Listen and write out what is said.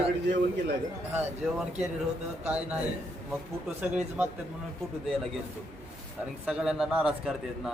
जेवण केलंय का? हा, जेवण केलेलं होतं, काय नाही. मग फोटो सगळेच मागतात म्हणून फोटो द्यायला गेलतो, कारण की सगळ्यांना नाराज करतात ना.